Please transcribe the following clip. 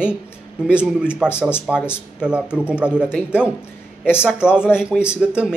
no mesmo número de parcelas pagas pelo comprador até então, essa cláusula é reconhecida também.